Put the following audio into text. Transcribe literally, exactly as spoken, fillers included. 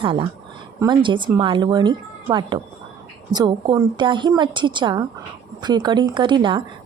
मसाला म्हणजेच मालवणी वाटप, जो कोणत्याही मच्छीच्या कढी करीला.